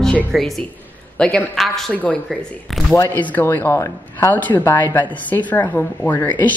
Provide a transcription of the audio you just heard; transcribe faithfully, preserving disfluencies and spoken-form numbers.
Shit crazy. Like, I'm actually going crazy. What is going on? How to abide by the safer at home order issued.